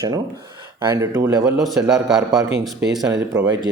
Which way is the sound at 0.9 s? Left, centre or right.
Centre.